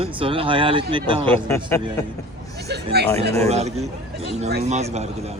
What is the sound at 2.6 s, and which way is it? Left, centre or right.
Speech, right.